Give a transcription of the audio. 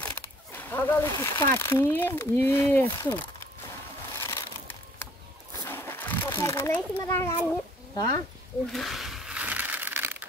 Joga ali com os patinhos. Isso. Tá pegando aí em cima da galinha. Tá? Uhum.